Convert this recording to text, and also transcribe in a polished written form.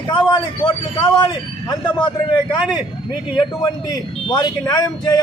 కావాలి, కోట్లు కావాలి, అంత మాత్రమే. కానీ మీకు ఎటువంటి వారికి న్యాయం చేయాలి.